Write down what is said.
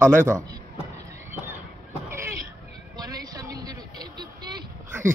A lajɛ tan. Walayi 100 000 de don. Eh bébé.